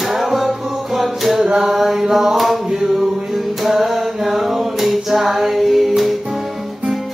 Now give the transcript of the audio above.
แม้ว่าผู้คนจะรายล้อมอยู่ยังเธอเหงาในใจ